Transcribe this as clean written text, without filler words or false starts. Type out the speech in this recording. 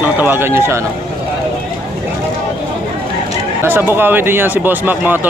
No, tawagan niyo siya, no. Nasa Bocaue din yan si Boss Mac, mga tol.